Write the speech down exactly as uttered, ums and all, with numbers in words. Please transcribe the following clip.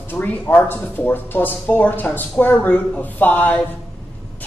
three r to the fourth plus four times square root of five.